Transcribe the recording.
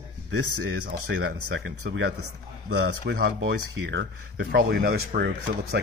This is, I'll say that in a second. So we got this, the Squighog Boyz here. There's probably another sprue because it looks like